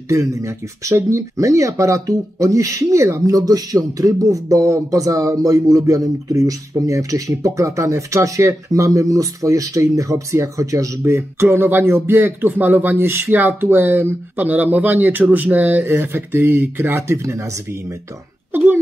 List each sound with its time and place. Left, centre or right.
0.1 s speech: right
3.3 s speech: right
11.1 s speech: right
15.8 s speech: right
18.5 s a sound: right